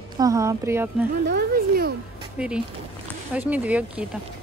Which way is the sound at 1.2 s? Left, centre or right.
Right.